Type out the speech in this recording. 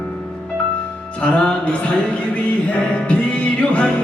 사람이 살기 위해 필요한.